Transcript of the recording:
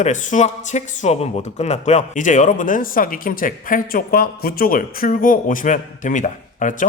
수학책 수업은 모두 끝났고요. 이제 여러분은 수학 익힘책 8쪽과 9쪽을 풀고 오시면 됩니다. 알았죠?